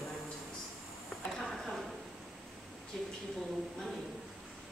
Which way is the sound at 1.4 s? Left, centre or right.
Centre.